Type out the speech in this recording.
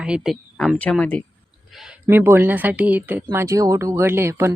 आहे ते आमच्यामध्ये. मी बोलण्यासाठी ते माझे ओठ उघडले, पण.